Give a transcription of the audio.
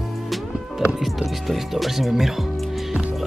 Está listo, listo, listo. A ver si me miro.